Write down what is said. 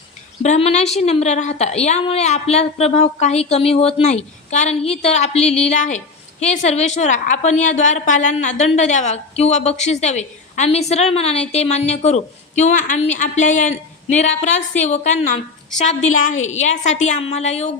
ब्राह्मणांशी नम्र राहता. यामुळे आपला प्रभाव काही कमी होत नाही, कारण ही तर आपली लीला आहे. हे सर्वेश्वरा, आपण या द्वारपालांना दंड द्यावा किंवा बक्षीस द्यावे, आम्ही सरळ मनाने ते मान्य करू. किंवा आम्ही आपल्या या निरपराध सेवकांना शाप दिला आहे, यासाठी आम्हाला योग्य.